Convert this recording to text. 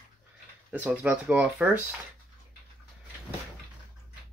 This one's about to go off first.